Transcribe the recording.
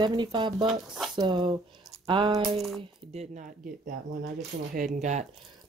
75 bucks. So I did not get that one. I just went ahead and got